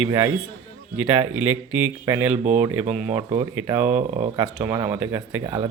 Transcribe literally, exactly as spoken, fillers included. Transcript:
Device, যেটা electric panel board এবং motor, এটাও কাস্টমার আমাদের কাছ থেকে আলাদা।